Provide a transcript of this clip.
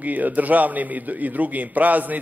Državnim i drugim praznicima.